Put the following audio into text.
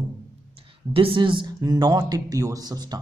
This is not a pure substance.